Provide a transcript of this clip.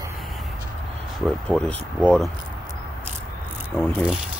Go ahead and pour this water on here.